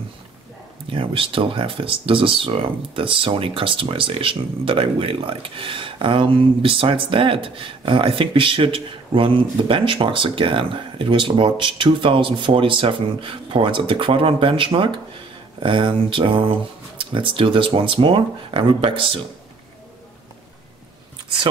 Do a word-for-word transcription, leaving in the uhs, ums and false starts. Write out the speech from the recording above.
Yeah, we still have this. This is um, the Sony customization that I really like. Um, besides that, uh, I think we should run the benchmarks again. It was about two thousand forty-seven points at the Quadrant benchmark. And uh, let's do this once more, and we're back soon. So.